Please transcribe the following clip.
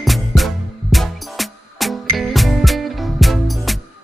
(no speech)